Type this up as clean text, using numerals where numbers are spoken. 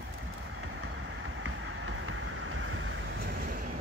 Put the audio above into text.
(no speech)